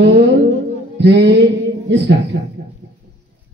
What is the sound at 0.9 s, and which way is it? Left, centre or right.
Speech, right.